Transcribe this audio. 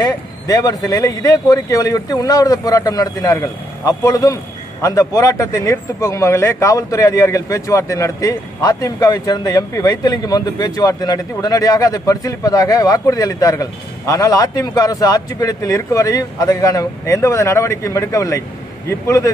தேவர் சிலையில இதே கோரிக்கை வலியுறுத்தி உண்ணாவிரத போராட்டம் நடத்தினார்கள். அப்பொழுதும் அந்த போராட்டத்தை நீர்த்து போகும் வகையிலே காவல்துறை அதிகாரிகள் பேச்சுவார்த்தை நடத்தி அதிமுகவை சேர்ந்த MP Vaithilingam வந்து பேச்சுவார்த்தை நடத்தி உடனடியாக அதை பரிசீலிப்பதாக வாக்குறுதி அளித்தார்கள். ஆனால் அதிமுக அரசு ஆட்சி பீடத்தில் இருக்கும் வரை அதற்கான எந்தவித நடவடிக்கையும் எடுக்கவில்லை. இப்பொழுது